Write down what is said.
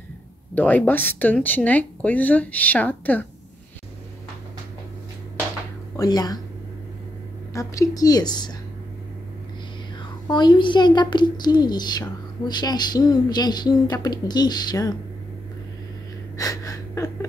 Dói bastante, né? Coisa chata. Olha a preguiça. Olha o Zé da preguiça. O Zezinho da preguiça.